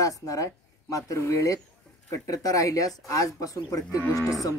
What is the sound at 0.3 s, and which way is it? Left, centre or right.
Speech, left.